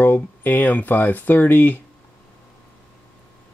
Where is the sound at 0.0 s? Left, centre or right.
Left.